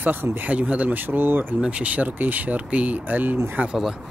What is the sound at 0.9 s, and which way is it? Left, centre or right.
Speech, right.